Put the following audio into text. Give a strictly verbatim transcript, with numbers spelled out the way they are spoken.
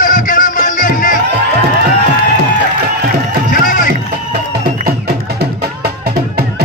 कहना मान लिया इनने। चलो भाई।